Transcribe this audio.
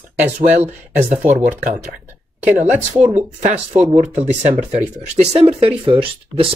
as well as the forward contract. Okay, now let's fast forward till December 31st. December 31st, the